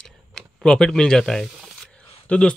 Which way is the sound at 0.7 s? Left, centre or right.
Centre.